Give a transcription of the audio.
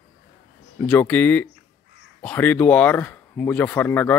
जो कि हरिद्वार, मुजफ्फरनगर।